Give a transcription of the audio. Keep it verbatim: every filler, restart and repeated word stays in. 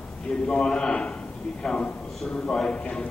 He had gone on to become a certified chemical.